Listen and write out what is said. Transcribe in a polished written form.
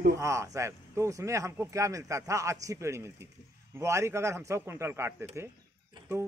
हाँ साहब, तो उसमें हमको क्या मिलता था, अच्छी पेड़ी मिलती थी। बुआरी का अगर हम 100 कुंटल काटते थे तो।